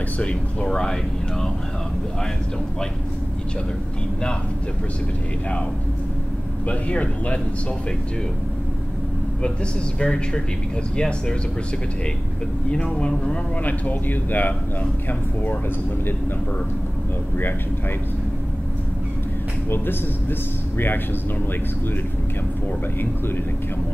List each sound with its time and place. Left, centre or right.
0.2 s speech: left
0.7 s speech: centre
6.7 s speech: left
9.9 s speech: centre
12.9 s speech: centre
13.7 s a man's voice: left
19.7 s speech: left